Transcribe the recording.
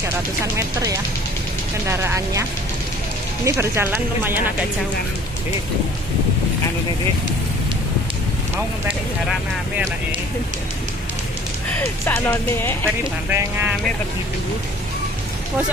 300-an meter ya kendaraannya. Ini berjalan lumayan agak jauh. Anu nih, mau ngenteni jaranane anake. Saknone. Ngenteni bantengane terdidu. Mosok.